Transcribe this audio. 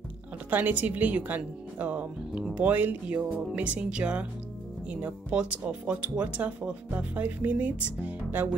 Alternatively, you can boil your mason jar in a pot of hot water for about 5 minutes. That way